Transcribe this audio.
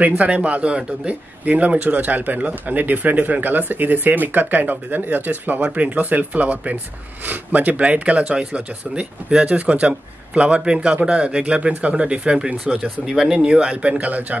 Prints అనేవి మారుతూ ఉంటుంది. దీనిలో మీరు చూడవచ్చు ఆల్పైన్లో అన్ని different different colours. ఇది same ikat kind of design. ఇది వచ్చేసి ఫ్లవర్ ప్రింట్లో self flower prints, మంచి బ్రైట్ కలర్ చాయిస్లో వచ్చేస్తుంది. ఇది వచ్చేసి కొంచెం ఫ్లవర్ ప్రింట్ కాకుండా రెగ్యులర్ ప్రింట్స్ కాకుండా డిఫరెంట్ ప్రింట్స్లో వచ్చేస్తుంది. ఇవన్నీ new alpine colour chart.